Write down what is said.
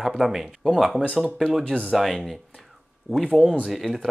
Rapidamente. Vamos lá, começando pelo design. O Evo 11 ele